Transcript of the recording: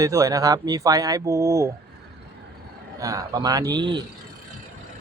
สวยๆนะครับ มีไฟไอบู ประมาณนี้